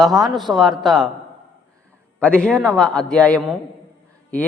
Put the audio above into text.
యోహాను సువార్త 15వ అధ్యాయము.